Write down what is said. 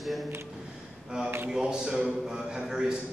In. We also have various